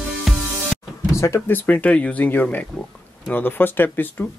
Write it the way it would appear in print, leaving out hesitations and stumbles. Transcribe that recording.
Set up this printer using your MacBook. Now the first step is to